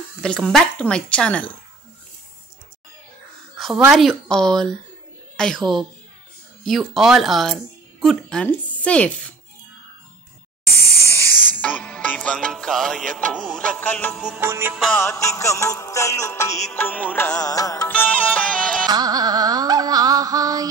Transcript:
Welcome back to my channel. How are you all? I hope you all are good and safe. గుత్తి వంకాయ కూర కలుపుకుని పాతిక ముద్దలు పీకుమురా. ఆహా.